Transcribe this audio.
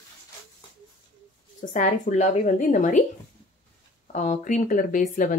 So sari ஃபுல்லாகவே வந்து இந்த மாதிரி க்ரீம் கலர் பேஸில் வந்து.